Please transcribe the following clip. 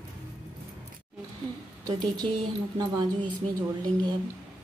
तो देखिए ये हम अपना बाजू इसमें जोड़ लेंगे अब।